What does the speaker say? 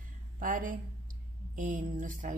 Padre, en nuestra